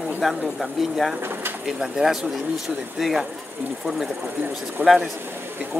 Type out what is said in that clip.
Estamos dando también ya el banderazo de inicio de entrega de uniformes deportivos escolares que